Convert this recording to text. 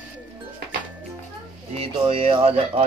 जी तो ये आज।